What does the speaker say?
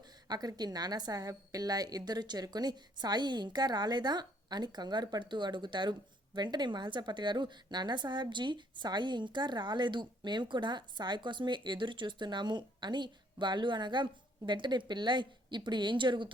అక్కడికి నానాసాహెబ్ పిల్ల ఇద్దరు చేరుకొని సాయి ఇంకా రాలేదా అని కంగారు పడుతూ అడుగుతారు. వెంటనే మహల్సాపతి గారు, నానాసాహెబ్జీ సాయి ఇంకా రాలేదు, మేము కూడా సాయి కోసమే ఎదురు చూస్తున్నాము అని వాళ్ళు అనగా వెంటనే పిల్లై ఇప్పుడు ఏం జరుగుతుంది?